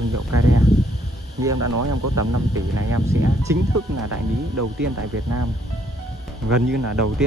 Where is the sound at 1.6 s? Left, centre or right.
Right.